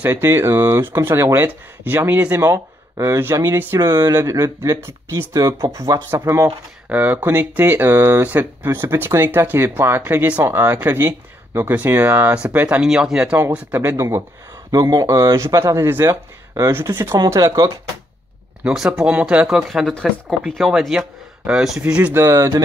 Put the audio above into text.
Ça a été comme sur des roulettes. J'ai remis les aimants. J'ai remis ici la petite piste pour pouvoir tout simplement connecter ce petit connecteur qui est pour un clavier sans un clavier. Donc ça peut être un mini ordinateur en gros cette tablette. Donc bon, je vais pas tarder des heures. Je vais tout de suite remonter la coque. Donc ça, pour remonter la coque, rien de très compliqué on va dire. Il suffit juste de